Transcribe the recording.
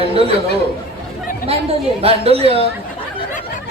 मॅन्डोलियन हो. मॅन्डोलियन. मॅन्डोलियन.